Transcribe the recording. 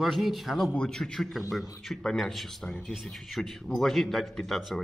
Увлажнить, оно будет чуть-чуть, как бы, чуть помягче станет, если чуть-чуть увлажнить, дать впитаться.